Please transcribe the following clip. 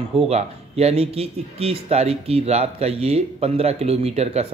होगा, यानी कि 21 तारीख की रात का ये 15 किलोमीटर का।